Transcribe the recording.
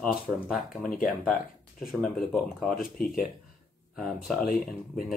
Ask for them back, and when you get them back, just remember the bottom card, just peek it subtly, and when